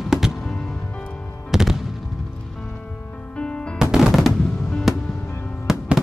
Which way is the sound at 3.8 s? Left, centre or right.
Centre.